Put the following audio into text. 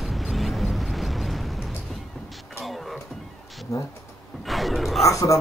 Ne? Ah, verdammt.